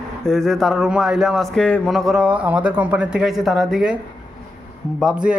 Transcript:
এই যে তারা রুমে আইলাম আজকে, মনে করো আমাদের কোম্পানির থেকে আইছি তারা দিকে ভাবছি।